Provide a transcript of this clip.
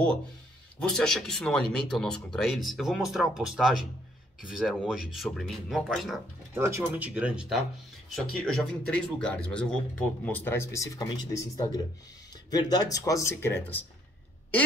Você acha que isso não alimenta o nós contra eles? Eu vou mostrar uma postagem que fizeram hoje sobre mim, numa página relativamente grande, tá? Isso aqui eu já vi em 3 lugares, mas eu vou mostrar especificamente desse Instagram. Verdades quase secretas.